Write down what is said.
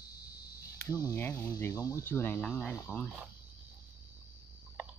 Trước mình nghé không có gì, có mỗi trưa này nắng này là có này.